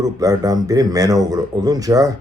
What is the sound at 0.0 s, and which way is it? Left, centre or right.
Speech, centre.